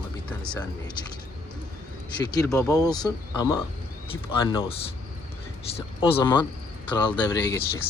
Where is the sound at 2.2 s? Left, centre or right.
Centre.